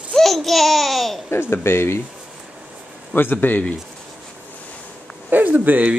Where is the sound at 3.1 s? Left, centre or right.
Left.